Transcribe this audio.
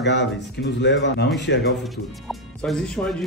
Impagáveis que nos levam a não enxergar o futuro. Só existe uma.